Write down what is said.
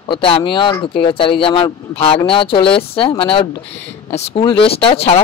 ওতে আমিও ঢুকে গেছি। আর এই যে আমার ভাগ্নেও চলে এসছে, মানে ওর স্কুল ড্রেসটাও ছাড়া।